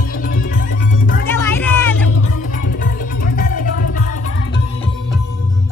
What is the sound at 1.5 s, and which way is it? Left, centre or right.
Music, centre.